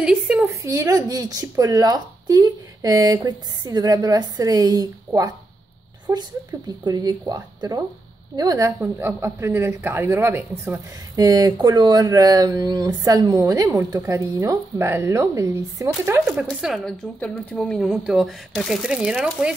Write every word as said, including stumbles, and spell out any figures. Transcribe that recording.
Bellissimo filo di cipollotti, eh, questi dovrebbero essere i quattro, forse più piccoli dei quattro. Devo andare a, a, a prendere il calibro, vabbè, insomma, eh, color um, salmone, molto carino, bello, bellissimo, che tra l'altro poi questo l'hanno aggiunto all'ultimo minuto, perché i tremila erano questi.